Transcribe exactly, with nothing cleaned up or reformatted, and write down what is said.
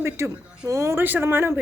പറ്റും, നൂറ് ശതമാനം.